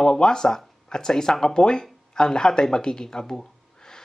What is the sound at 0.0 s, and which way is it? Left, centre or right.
A man's voice, centre.